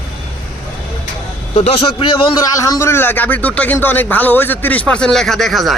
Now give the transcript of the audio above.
তো দর্শক প্রিয় বন্ধুরা, আলহামদুলিল্লাহ গাভীর দুধটা কিন্তু অনেক ভালো, ওই যে 30% লেখা দেখা যায়।